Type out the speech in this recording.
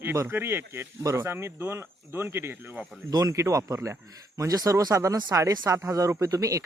एकरी एक किट. असं आम्ही दोन दोन किट घेतले, वापरले. दोन किट वापरल्या, म्हणजे सर्वसाधारण 7,500 रुपये तुम्ही.